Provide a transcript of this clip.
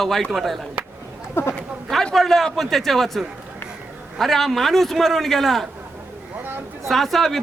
वाईट वाटायला लागलं. काय पडलंय आपण त्याच्या वाचून? अरे, हा माणूस मरून गेला. सहा सहा.